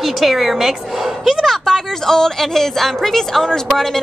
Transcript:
Terrier mix. He's about 5 years old, and his previous owners brought him in.